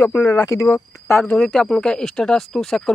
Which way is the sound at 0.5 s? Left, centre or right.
Left.